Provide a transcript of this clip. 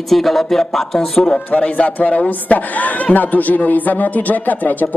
Galopira Paton Sur, otvara i zatvara usta na dužinu iza Noti Džeka, treća.